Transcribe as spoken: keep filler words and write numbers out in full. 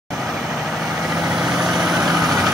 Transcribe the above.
(no speech)